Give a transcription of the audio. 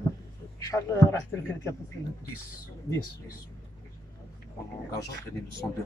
شحال راح تركريتي؟ 10. 10. En engageant les 102.